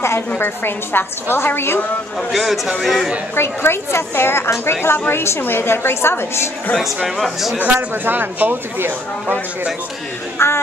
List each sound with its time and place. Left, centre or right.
0.4 s a woman's voice: left
2.3 s a man's voice: centre
3.3 s a woman's voice: left
7.2 s a man's voice: centre
7.5 s speech: right
10.4 s music: left